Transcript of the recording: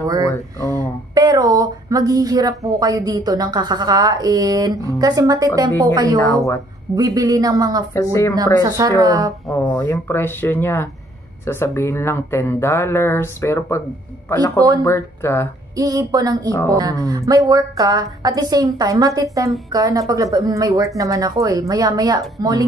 Work. Oh. Pero, maghihirap po kayo dito ng kakakain. Kasi matitempo Pag di nyo kayo, inawat. Bibili ng mga food Kasi yung na presyo, masasarap. Oh, yung presyo niya, sasabihin lang $10, pero pag pala Ipon. Convert ka, Iipon ng ipon. Oh. May work ka, at the same time, matitempt ka na paglabas, may work naman ako eh. Maya-maya, malling.